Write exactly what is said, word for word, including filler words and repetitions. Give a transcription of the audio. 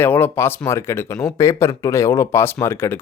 எவ்வளோ pass mark எடுக்கணும், paper டூவில் எவ்வளோ பாஸ் மார்க் எடுக்கணும்.